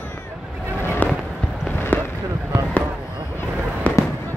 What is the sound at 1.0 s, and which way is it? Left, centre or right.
Fireworks, left.